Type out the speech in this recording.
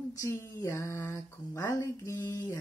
Dia com alegria.